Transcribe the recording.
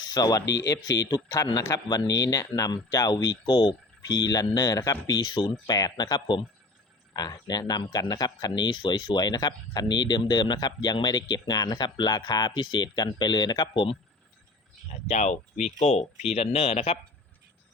สวัสดี FC ทุกท่านนะครับ วันนี้แนะนำเจ้าวีโก้ Prerunner นะครับ ปี 08 นะครับผม แนะนำกันนะครับ คันนี้สวยๆนะครับ คันนี้เดิมๆนะครับ ยังไม่ได้เก็บงานนะครับ ราคาพิเศษกันไปเลยนะครับผม เจ้าวีโก้ Prerunner นะครับ